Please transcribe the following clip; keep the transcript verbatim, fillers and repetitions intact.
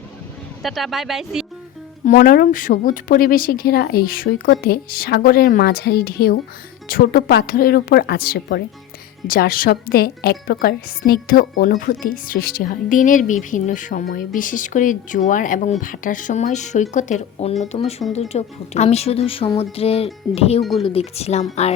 Tata, bye bye, see. মনোরম সবুজ পরিবেশে ঘেরা এই সৈকতে সাগরের মাঝারি ঢেউ ছোট পাথরের উপর আছড়ে পড়ে, যার শব্দে এক প্রকার স্নিগ্ধ অনুভূতি সৃষ্টি হয়। দিনের বিভিন্ন সময়, বিশেষ করে জোয়ার এবং ভাটার সময় সৈকতের অন্যতম সৌন্দর্য ফুটে। আমি শুধু সমুদ্রের ঢেউগুলো দেখছিলাম আর।